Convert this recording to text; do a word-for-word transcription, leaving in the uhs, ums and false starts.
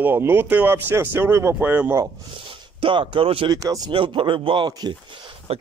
Ну ты вообще всю рыбу поймал. Так, короче, рекордсмен по рыбалке.